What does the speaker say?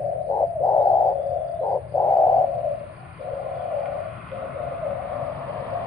(no speech)